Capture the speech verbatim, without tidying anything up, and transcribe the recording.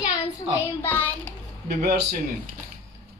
Şanslıyım ben. Biber senin.